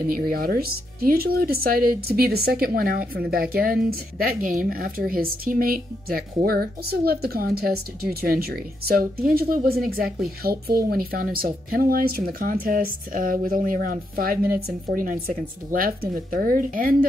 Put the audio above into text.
In the Erie Otters. DeAngelo decided to be the second one out from the back end that game after his teammate, Zach Core, also left the contest due to injury. So DeAngelo wasn't exactly helpful when he found himself penalized from the contest with only around 5 minutes and 49 seconds left in the third. And